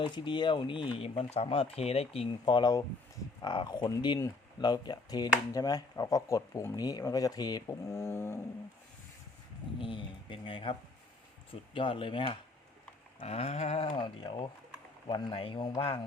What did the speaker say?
ยทีเดียวนี่มันสามารถเทได้จริง พอเรา ขนดินเราจะเทดินใช่ไหมเราก็กดปุ่มนี้มันก็จะเทปุ๊บ นี่เป็นไงครับ สุดยอดเลยไหมอ่ะ อ้าวเดี๋ยว วันไหนว่างๆ